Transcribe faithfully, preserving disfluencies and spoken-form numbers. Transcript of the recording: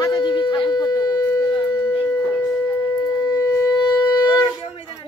দিবি ঠাকুর করে দেবো।